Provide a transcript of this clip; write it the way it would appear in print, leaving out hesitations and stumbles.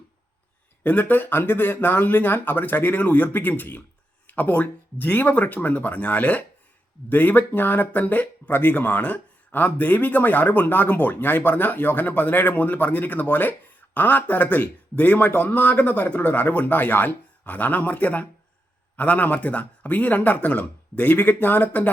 എന്നിട്ട് അന്ത്യനാളിൽ ഞാൻ അവരുടെ ശരീരങ്ങൾ ഉയർപ്പിക്കുകയും ചെയ്യും. അപ്പോൾ ജീവവൃക്ഷം എന്ന് പറഞ്ഞാൽ ദൈവജ്ഞാനത്തിന്റെ പ്രതീകമാണ്. ആ ദൈവികമായ അറിവുണ്ടാകുമ്പോൾ, ഞാൻ ഈ പറഞ്ഞ യോഹന്നാൻ 17:3 പറഞ്ഞിരിക്കുന്ന പോലെ ആ തരത്തിൽ ദൈവമായിട്ട് ഒന്നാകുന്ന തരത്തിലുള്ള ഒരു അറിവുണ്ടായാൽ അതാണ് അമർത്യത, അതാണ് അമർത്യത. അപ്പൊ ഈ രണ്ടർത്ഥങ്ങളും ദൈവിക ജ്ഞാനത്തിന്റെ.